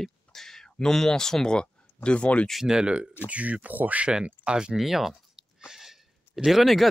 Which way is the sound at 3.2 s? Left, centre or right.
Right.